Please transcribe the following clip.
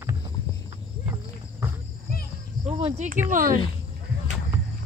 Oh, manchiki man.